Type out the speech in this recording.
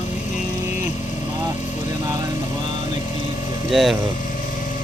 सूर्य नारायण भगवान की जय हो।